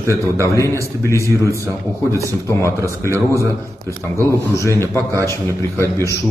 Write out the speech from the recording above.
От этого давление стабилизируется, уходят симптомы атеросклероза, то есть там головокружение, покачивание при ходьбе, шум.